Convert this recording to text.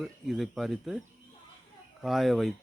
இதை பறித்து காய வைத்து.